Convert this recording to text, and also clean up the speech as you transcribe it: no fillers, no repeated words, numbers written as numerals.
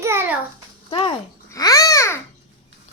গেল। তাই? হ্যাঁ।